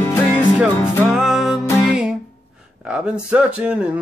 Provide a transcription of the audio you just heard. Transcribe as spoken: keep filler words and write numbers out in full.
Please come find me. I've been searching in.